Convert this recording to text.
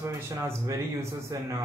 Transformation has very uses in